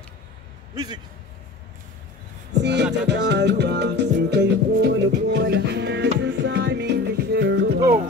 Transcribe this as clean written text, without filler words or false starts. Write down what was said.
Music. Sai ta ƙaruwa sun kai koli koli har sun sami kishin ruwa.